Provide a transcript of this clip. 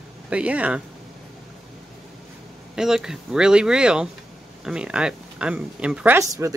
But yeah, they look really real. I mean, I'm impressed with the